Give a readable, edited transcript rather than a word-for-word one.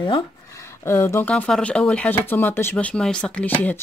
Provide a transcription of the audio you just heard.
Donc غنفرش أول حاجة الطوماطيش باش ما يلصق ليش.